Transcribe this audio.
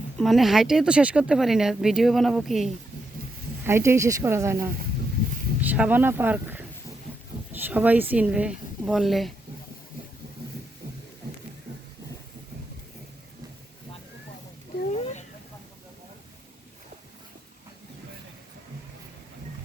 মানে হাইটেই তো শেষ করতে পারি না, ভিডিও বানাবো কি, হাইটেই শেষ করা যায় না। সাবানা পার্ক সবাই চিনবে বললে।